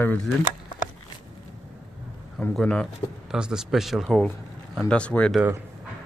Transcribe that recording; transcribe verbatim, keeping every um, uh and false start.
In. I'm gonna, that's the special hole, and that's where the